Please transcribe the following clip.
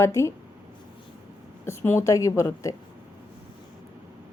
ಚಪಾತಿ ಸ್ಮೂತಾಗಿ ಬರುತ್ತೆ.